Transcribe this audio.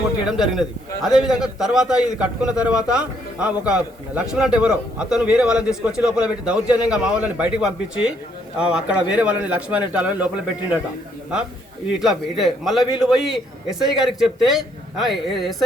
కొట్టేయడం జరిగినది. అదేవిధంగా తర్వాత ఇది కట్టుకున్న తర్వాత ఒక లక్ష్మణ్ అంటే ఎవరో అతను వేరే వాళ్ళని తీసుకొచ్చి లోపల పెట్టి దౌర్జన్యంగా మా వాళ్ళని బయటికి పంపించి అక్కడ వేరే వాళ్ళని లక్ష్మణ్ అంటే వాళ్ళని లోపల పెట్టిండట. ఇట్లా ఇదే మళ్ళీ వీళ్ళు పోయి ఎస్ఐ గారికి చెప్తే ఎస్ఐ.